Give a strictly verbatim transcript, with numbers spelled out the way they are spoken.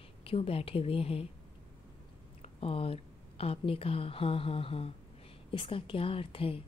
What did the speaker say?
क्यों बैठे हुए हैं? और आपने कहा हाँ हाँ हाँ, इसका क्या अर्थ है?